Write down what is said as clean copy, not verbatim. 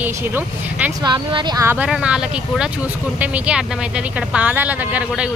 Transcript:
చేసిర్రు. అండ్ స్వామివారి ఆభరణాలకి కూడా చూసుకుంటే మీకే అర్థమవుతుంది. ఇక్కడ పాదాల దగ్గర కూడా.